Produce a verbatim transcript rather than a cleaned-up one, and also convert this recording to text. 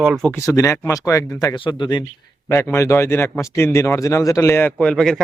অল্প কিছুদিন, এক মাস কয়েকদিন থাকে, চোদ্দ দিন বা এক মাস দশ দিন, এক মাস তিন দিন। অরিজিনাল যেটা কোয়েল পাখির।